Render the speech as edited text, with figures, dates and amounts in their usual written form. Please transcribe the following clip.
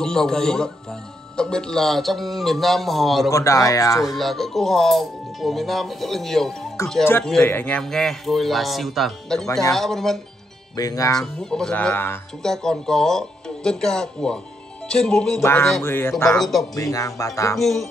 Đồng nhiều lắm. Đặc biệt là trong miền Nam hò đồng con đài rồi là cái câu hò của miền Nam rất là nhiều, cực chất để anh em nghe rồi là và sưu tầm đánh cá vân vân. Bề ngang là chúng ta còn có dân ca của trên 40 dân tộc anh em, đồng bào dân tộc thì bề ngang 38. Như.